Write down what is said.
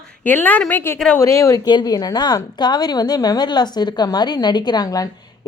எல்லாருமே கேட்குற ஒரே ஒரு கேள்வி என்னென்னா, காவேரி வந்து மெமரி லாஸ் இருக்க மாதிரி நடிக்கிறாங்களான்னு.